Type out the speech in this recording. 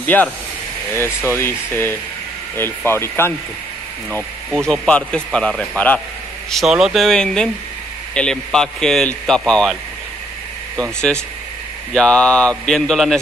Cambiar. Eso dice el fabricante. No puso partes para reparar. Solo te venden el empaque del tapaválvula. Entonces, ya viendo la necesidad.